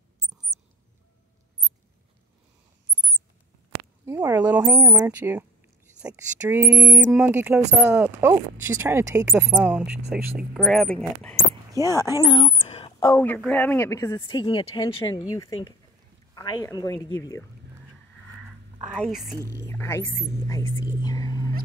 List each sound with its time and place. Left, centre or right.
4.0 s speech: centre
11.8 s speech: centre
13.2 s speech: centre
18.9 s speech: centre
19.3 s speech: centre
19.7 s speech: centre